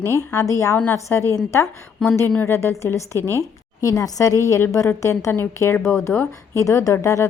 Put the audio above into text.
ಅದು ಯಾವ ನರ್ಸರಿ ಅಂತ ಮುಂದಿನ ವಿಡಿಯೋದಲ್ಲಿ ತಿಳಿಸ್ತೀನಿ. ಈ ನರ್ಸರಿ ಎಲ್ಲಿ ಬರುತ್ತೆ ಅಂತ ನೀವು ಕೇಳ್ಬೋದು. ಇದು ದೊಡ್ಡ.